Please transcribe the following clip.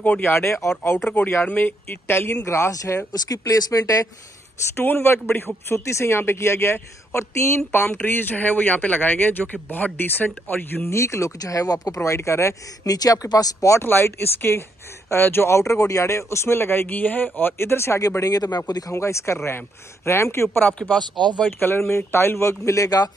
Courtyard है और outer courtyard में इटालियन ग्रास जो है उसकी प्लेसमेंट है। स्टोन वर्क बड़ी खूबसूरती से यहाँ पे किया गया है और 3 पाम ट्रीज जो है वो यहाँ पे लगाए गए हैं जो कि बहुत डिसेंट और यूनिक लुक जो है वो आपको प्रोवाइड कर रहा है। नीचे आपके पास स्पॉट लाइट इसके जो आउटर कोर्टयार्ड है उसमें लगाई गई है। और इधर से आगे बढ़ेंगे तो मैं आपको दिखाऊंगा इसका रैम। रैम के ऊपर आपके पास of white colour में टाइल वर्क मिलेगा।